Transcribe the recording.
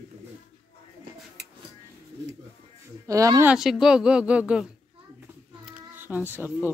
Oya, Munachi, go, go, go, go.